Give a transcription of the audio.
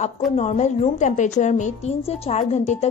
आपको normal room temperature में 3 से 4 घंटे तक।